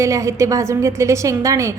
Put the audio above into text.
आहेत ते भाजून घेतलेले शेंगदाणे.